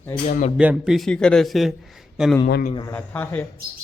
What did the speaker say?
હજી અમારી બેન પીસી કરે છે, એનું મોર્નિંગ હમણાં થાશે.